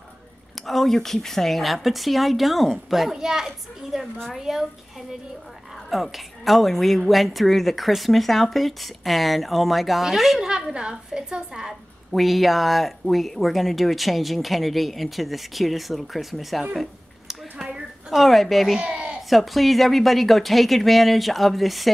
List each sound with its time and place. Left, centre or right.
0.6 s a woman's voice: centre
6.1 s a woman's voice: centre
10.4 s a woman's voice: centre
16.7 s a sound: centre
18.1 s a woman's voice: centre
18.8 s a sound: centre
19.2 s a woman's voice: centre